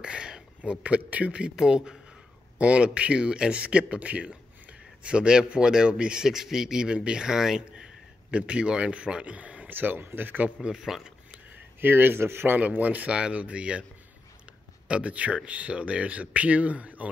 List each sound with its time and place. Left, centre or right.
0.0 s a sound: centre
0.6 s speech: right
1.6 s speech: centre
9.8 s speech: right
10.7 s speech: centre
11.8 s speech: right
12.5 s speech: right
14.9 s speech: right